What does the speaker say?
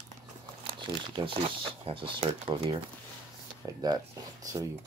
So as you can see, it has a circle here like that. So you